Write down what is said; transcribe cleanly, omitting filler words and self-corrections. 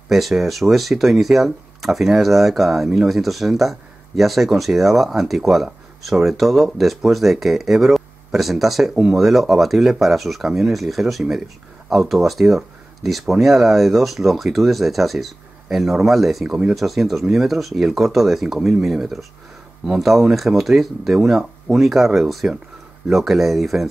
Pese a su éxito inicial, a finales de la década de 1960 ya se consideraba anticuada, sobre todo después de que Ebro presentase un modelo abatible para sus camiones ligeros y medios. Autobastidor. Disponía de dos longitudes de chasis, el normal de 5800 mm y el corto de 5000 mm. Montaba un eje motriz de una única reducción, lo que le diferenciaba.